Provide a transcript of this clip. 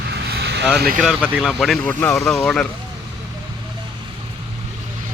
அவர் நிற்கிறார் பார்த்தீங்களா, பனியன் போட்டுன்னு அவர் தான் ஓனர்.